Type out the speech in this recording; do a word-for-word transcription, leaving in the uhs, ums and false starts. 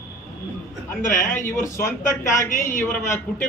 ಅಂದ್ರೆ ಇವ್ರ ಸ್ವಂತಕ್ಕಾಗಿ, ಇವರ ಕುಟುಂಬ.